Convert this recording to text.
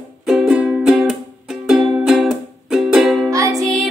अजीब।